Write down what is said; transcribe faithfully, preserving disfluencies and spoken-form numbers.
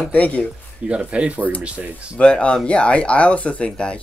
Thank you. You gotta pay for your mistakes. But um, yeah, I, I also think that.